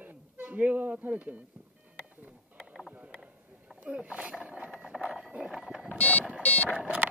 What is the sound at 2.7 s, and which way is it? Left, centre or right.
Boat, centre.